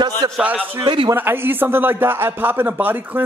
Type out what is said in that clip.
Just to fast you. Baby, when I eat something like that, I pop in a body cleanse.